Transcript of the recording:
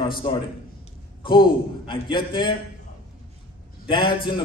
Started. Cool. I get there. Dad's in the